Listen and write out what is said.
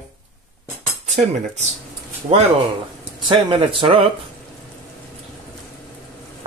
10 minutes. Well, 10 minutes are up.